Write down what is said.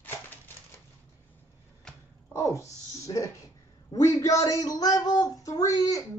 Oh, sick. We've got a level 3